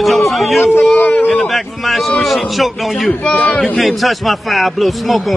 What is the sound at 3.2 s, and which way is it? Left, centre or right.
Speech, left.